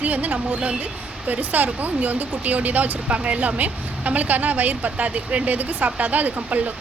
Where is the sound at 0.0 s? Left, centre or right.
Right.